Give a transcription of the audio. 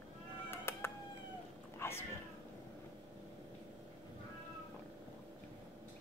Respira.